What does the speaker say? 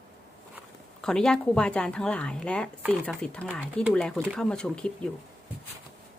ขออนุญาตครูบาอาจารย์ทั้งหลาย และสิ่งศักดิ์สิทธิ์ทั้งหลายที่ดูแลคนที่เข้ามาชมคลิปอยู่